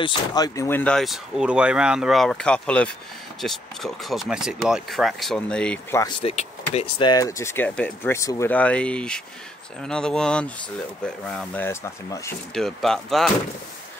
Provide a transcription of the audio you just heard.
Opening windows all the way around. There are a couple of just sort of cosmetic light cracks on the plastic bits there that just get a bit brittle with age. So another one, just a little bit around there. There's nothing much you can do about that.